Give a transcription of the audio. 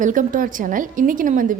Welcome to our channel. இன்றைக்கி நம்ம இந்த